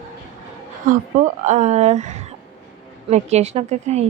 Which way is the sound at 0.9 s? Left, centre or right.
Right.